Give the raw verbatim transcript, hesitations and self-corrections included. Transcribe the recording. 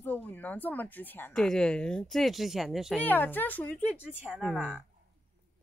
作物你能这么值钱呢？对对，最值钱的山对呀，这属于最值钱的了。